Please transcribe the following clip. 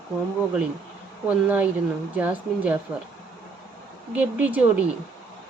കോംബോകളിൽ ഒന്നായിരുന്നു ജാസ്മിൻ ജാഫർ ഗബ്രി ജോഡി.